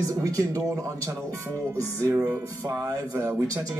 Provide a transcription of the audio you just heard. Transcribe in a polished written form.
Weekend Dawn on Channel 405. We're chatting.